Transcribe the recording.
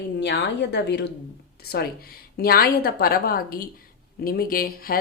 ನ್ಯಾಯದ ವಿರುದ್ಧ, ಸಾರಿ, ನ್ಯಾಯದ ಪರವಾಗಿ ನಿಮಗೆ.